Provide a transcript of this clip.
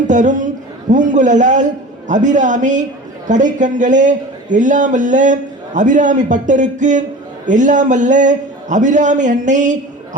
தரும் பூங்குழலால் அபிராமி கடைக்கண்களே எல்லாம் வல்ல அபிராமி பட்டருக்கு எல்லாம் வல்ல அபிராமி அன்னை.